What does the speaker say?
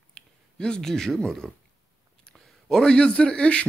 Ես գիժ եմ արա։ Արա ես ձեր էշն։